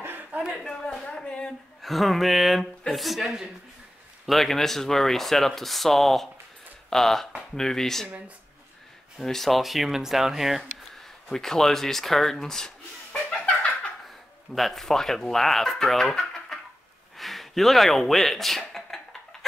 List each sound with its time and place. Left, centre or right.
0.0 s a sound: right
0.7 s speech: centre
1.8 s speech: centre
4.3 s speech: centre
9.2 s speech: centre
11.3 s speech: centre
13.1 s a sound: left
14.5 s speech: centre